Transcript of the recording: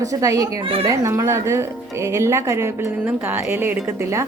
കുറച്ച് തൈയൊക്കെ ഉണ്ട് ഇവിടെ. നമ്മളത് എല്ലാ കറിവേപ്പിൽ നിന്നും ഇല എടുക്കത്തില്ല.